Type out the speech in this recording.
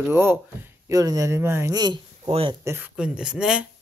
を夜寝る前にこうやって拭くんですね。